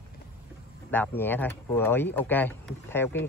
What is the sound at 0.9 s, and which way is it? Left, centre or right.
Speech, centre.